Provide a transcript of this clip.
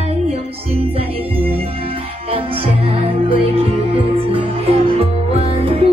用心栽培，感谢过去付出，无怨。